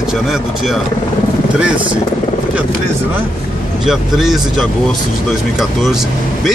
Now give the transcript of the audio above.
Né, do dia 13, foi dia 13, né? Dia 13 de agosto de 2014, bem.